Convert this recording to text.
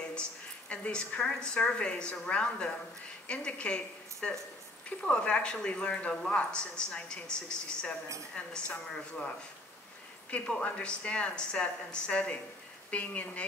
And these current surveys around them indicate that people have actually learned a lot since 1967 and the Summer of Love. People understand set and setting, being in nature.